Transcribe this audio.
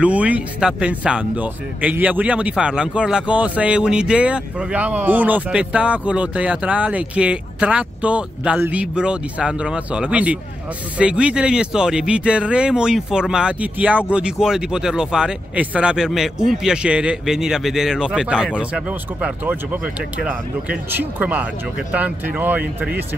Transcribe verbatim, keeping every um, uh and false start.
Lui sta pensando Sì. e gli auguriamo di farlo. Ancora la cosa è un'idea, Proviamo uno spettacolo teatrale che è tratto dal libro di Sandro Mazzola. Quindi seguite le mie storie, vi terremo informati, ti auguro di cuore di poterlo fare e sarà per me un piacere venire a vedere lo Tra spettacolo. Parentesi, abbiamo scoperto oggi proprio chiacchierando che il cinque maggio, che tanti noi interisti